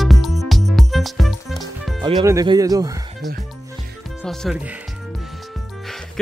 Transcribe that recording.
अभी आपने देखा ही है जो सांस चढ़ के।